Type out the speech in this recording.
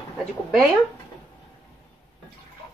ادي كوباية.